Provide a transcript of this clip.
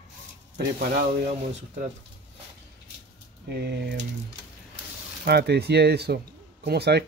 Preparado, digamos, el sustrato. Te decía eso. ¿Cómo sabes?